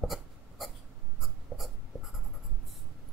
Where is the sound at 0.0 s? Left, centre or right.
Centre.